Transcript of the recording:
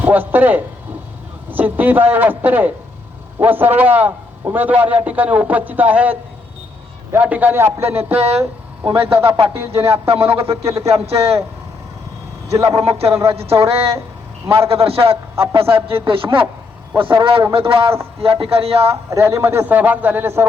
वस्त्रे, सिद्धिताई वस्त्रे व सर्व उमेदवार या ठिकाणी उपस्थित आहेत. या ठिकाणी आपले नेते उमेशदादा पाटील, ज्यांनी आत्ता मनोगत केले, ते आमचे जिल्हा प्रमुख चरणराजी चौरे, मार्गदर्शक आप्पासाहेबजी देशमुख व सर्व उमेदवार या ठिकाणी या रॅलीमध्ये सहभाग झालेले सर्व.